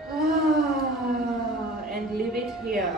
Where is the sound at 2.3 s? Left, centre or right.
Centre.